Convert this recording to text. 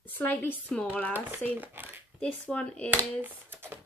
Slightly smaller. So this one is